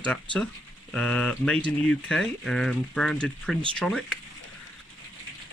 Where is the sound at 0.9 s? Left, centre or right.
Centre.